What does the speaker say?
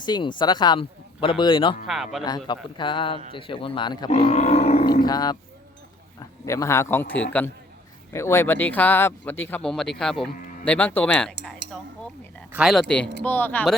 ซิ่งสารคามบรบือเนาะ ค่ะบรบือ อ่ะขอบคุณครับเจ้าเชียวมันหมานะครับผมสวัสดีครับอ่ะเดี๋ยวมาหาของถือกันแม่อ้วยสวัสดีครับสวัสดีครับผมสวัสดีครับผมได้บ้างตัวแม่ ขายสองโคมนี่นะ ขายโรตี บ่ค่ะ